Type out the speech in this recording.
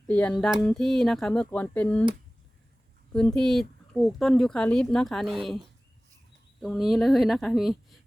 เปลี่ยนดันที่นะคะ เมื่อก่อนเป็น พื้นที่ปลูกต้นยูคาลิปนะคะนี่ ตรงนี้เลยนะคะมี